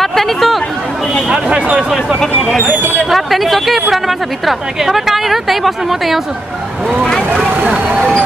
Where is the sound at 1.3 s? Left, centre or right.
Right.